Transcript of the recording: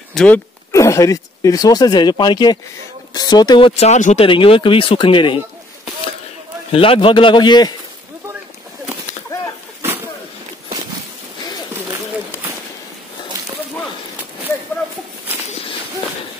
जो रिसोर्सेज है, जो पानी के स्रोत है, वो चार्ज होते रहेंगे, वो कभी सूखेंगे नहीं। लगभग ये।